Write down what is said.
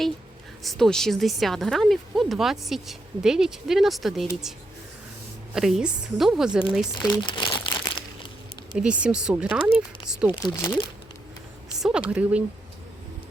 160 грамів по 29,99. Рис довгозернистий 800 грамів, 100 пудів, 40 гривень.